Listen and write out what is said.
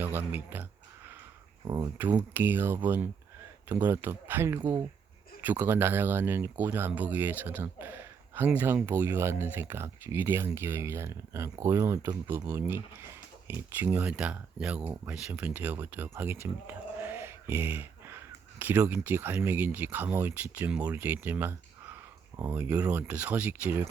이어갑니다. 좋은 기업은 좀더 팔고 주가가 날아가는 꼴을 안 보기 위해서는 항상 보유하는 생각, 위대한 기업이라는 그런 어떤 부분이 중요하다라고 말씀을 드려보도록 하겠습니다. 예, 기러기인지 갈매기인지 가마우지인지 모르겠지만 이런 어떤 서식지를.